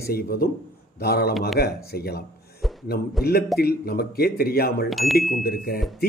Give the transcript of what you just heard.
செய்வதும் தாராளமாக செய்யலாம். நம் இல்லத்தில் நமக்கே தெரியாமல் அண்டிக் கொண்டிருக்கிற.